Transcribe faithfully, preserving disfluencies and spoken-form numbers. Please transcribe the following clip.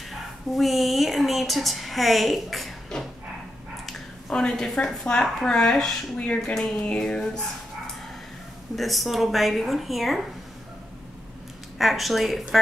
We need to take, on a different flat brush, we are gonna use this little baby one here. Actually, first.